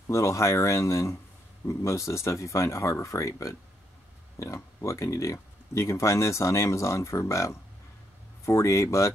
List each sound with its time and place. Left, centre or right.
0.0 s speech: left